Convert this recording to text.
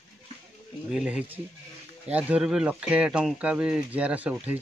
Bill ହେଇଛି। ଏହା ଦେହରୁ ବି ଲକ୍ଷେ ଟଙ୍କା ବି GRS ଉଠେଇଛି।